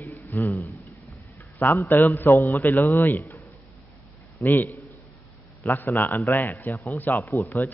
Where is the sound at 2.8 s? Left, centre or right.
Left.